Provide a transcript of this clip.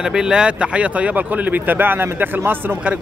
نبي الله. تحية طيبة لكل اللي بيتابعنا من داخل مصر ومن خارج.